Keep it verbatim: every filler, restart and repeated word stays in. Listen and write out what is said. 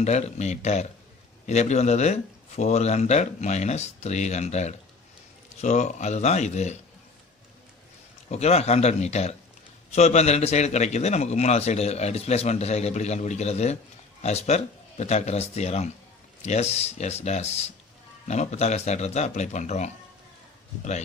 Hundred metre. இது எப்படி வந்தது? Four hundred minus three hundred. So அதுதான் இது. ஓகேவா? Hundred metre. So இப்போ இந்த ரெண்டு சைடு கிடைக்கிது நமக்கு. மூணாவது side displacement side எப்படி கண்டுபிடிக்கிறது? As per Pythagoras theorem, S S dash. நம்ம பித்தாகரஸ் தேற்றத்தை அப்ளை பண்ணுறோம். ரைட்.